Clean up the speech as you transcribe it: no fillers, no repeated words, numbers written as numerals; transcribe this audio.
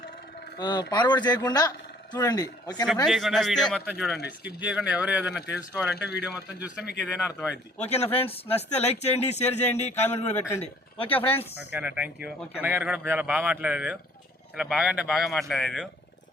Forward చేయకుండా చూడండి. ఓకేనా ఫ్రెండ్స్? స్కిప్ చేయకుండా వీడియో మొత్తం చూడండి. స్కిప్ చేయకుండా ఎవరు ఏదైనా తెలుసుకోవాలంటే వీడియో మొత్తం చూస్తే మీకు ఏదైనా అర్థమైంది. ఓకేనా ఫ్రెండ్స్? నచ్చితే లైక్ చేయండి, షేర్ చేయండి, కామెంట్ కూడా పెట్టండి. Okay friends. ఓకేనా, thank you. అన్నగారు కూడా చాలా బాగా మాట్లాడారు, చాలా బాగా అంటే బాగా మాట్లాడారు.